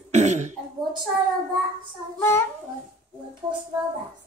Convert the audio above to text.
And one side on that side, one poster on that.